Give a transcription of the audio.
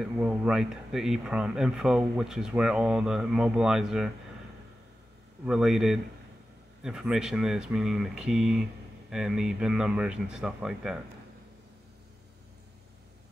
It will write the EEPROM info, which is where all the immobilizer related information is, meaning the key and the VIN numbers and stuff like that.